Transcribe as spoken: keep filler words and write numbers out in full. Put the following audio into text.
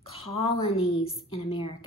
Colonies in America.